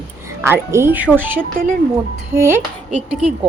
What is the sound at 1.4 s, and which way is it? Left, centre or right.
Speech, right.